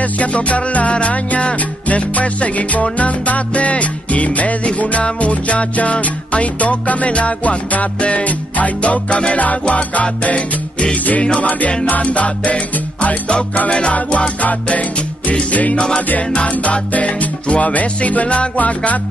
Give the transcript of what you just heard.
A tocar la araña, después seguí con andate y me dijo una muchacha, ay, tócame el aguacate. Ay, tócame el aguacate, y si no más bien andate. Ay, tócame el aguacate, y si no más bien andate. Suavecito el aguacate.